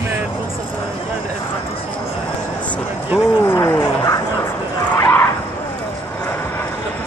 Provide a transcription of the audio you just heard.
Mais bon, ça, elle fait attention. C'est beau.